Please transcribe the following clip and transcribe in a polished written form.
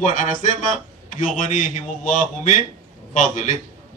Anasema yughnihimullahu min fadlih.